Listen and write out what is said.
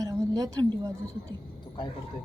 घरामध्ये लय थंडी वाजत होती. तो काय करतोय?